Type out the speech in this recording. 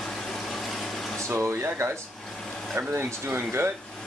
So yeah guys, everything's doing good.